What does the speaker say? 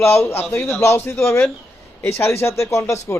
Blouse, আপনি কিন্তু blouse নিতে পারবেন এই শাড়ির সাথে কন্ট্রাস্ট করে।